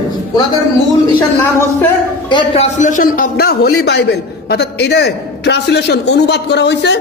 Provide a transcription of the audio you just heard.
ওনাদের মূল ইসার নাম হচ্ছে A Translation of the Holy Bible, অর্থাৎ এটা ট্রান্সলেশন অনুবাদ করা হয়েছে।